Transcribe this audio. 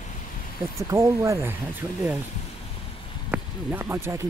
It's the cold weather. That's what it is. Not much I can